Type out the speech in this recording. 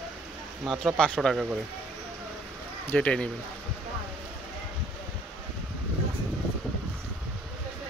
মাত্র 500 টাকা করে, যেটাই নেবেন।